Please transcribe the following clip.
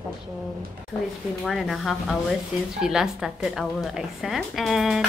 Session. So it's been 1.5 hours since we last started our exam, and